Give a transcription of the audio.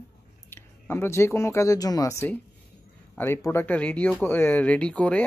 আমরা যে কোনো কাজের জন্য আছি। আর এই প্রোডাক্টটা রেডি করে।